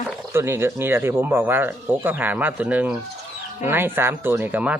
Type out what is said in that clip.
ตัวนี้ก็นี่แหละที่ผมบอกว่า6กับ5มาตัวหนึ่งในสามตัวนี้ก็มา